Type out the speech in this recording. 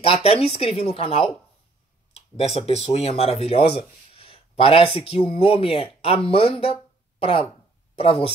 Até me inscrevi no canal dessa pessoinha maravilhosa. Parece que o nome é Amanda pra você.